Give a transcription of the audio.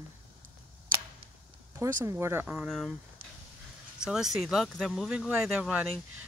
Pour some water on them. So let's see. Look, they're moving away. They're running.